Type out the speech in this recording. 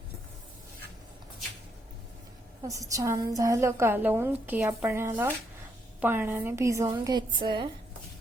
असं छान झालं कालवून की आपण याला पाण्याने भिजवून घ्यायचं आहे.